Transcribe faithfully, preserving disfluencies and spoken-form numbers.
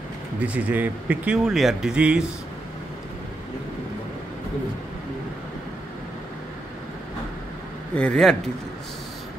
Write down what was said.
This is a peculiar disease, a rare disease.